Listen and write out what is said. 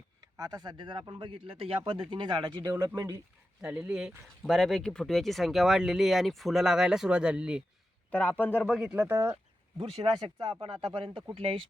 आता सध्या जर आपण बघितलं तर या पद्धतीने झाडाची डेव्हलपमेंट झालेली आहे. बऱ्यापैकी फुटव्याची संख्या वाढलेली आहे आणि फुलं लागायला सुरुवात झालेली आहे. तर आपण जर बघितलं तर बुरशीनाशकचा आपण आतापर्यंत कुठल्याही